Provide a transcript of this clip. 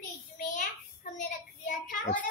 Fridge में है, हमने रख दिया था।